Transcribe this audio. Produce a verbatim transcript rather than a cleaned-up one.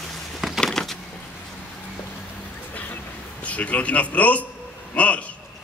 Trzy kroki na wprost, marsz!